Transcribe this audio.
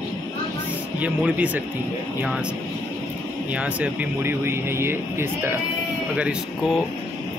ये मुड़ भी सकती है यहाँ से अभी मुड़ी हुई है ये इस तरफ। अगर इसको।